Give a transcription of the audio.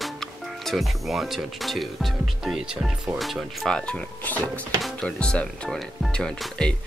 201, 202, 203, 204, 205, 206, 207, 208,